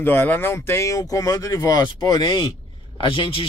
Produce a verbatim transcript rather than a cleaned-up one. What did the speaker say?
Ela não tem o comando de voz, porém, a gente